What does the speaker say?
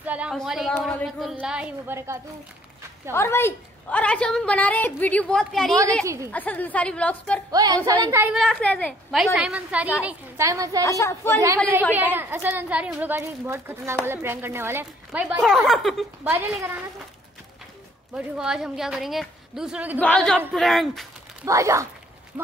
अस्सलाम वालेकुम वरहमतुल्लाहि वबरकातुहू। और भाई, और आज हम बना रहे हैं एक वीडियो बहुत प्यारी, बहुत अच्छी थी, असद अंसारी व्लॉग्स पर। ओए असद अंसारी व्लॉग्स ऐसे भाई, साइम अंसारी नहीं, साइम अंसारी, असद अंसारी। हम लोग आज एक बहुत खतरनाक वाला प्रैंक करने वाले हैं भाई। बाजा लेकर आना था भाई। आज हम क्या करेंगे, दूसरों की बाजा प्रैंक, बाजा।